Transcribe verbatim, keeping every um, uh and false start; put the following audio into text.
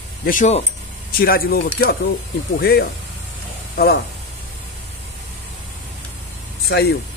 Deixa eu tirar de novo aqui, ó, que eu empurrei, ó. Olha lá. Saiu.